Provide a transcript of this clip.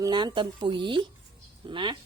น้ำเติมปุ๋ย เห็นไหม